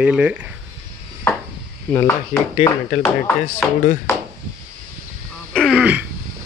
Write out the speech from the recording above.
வெயில் நல்லா heat, metal plate சூடு.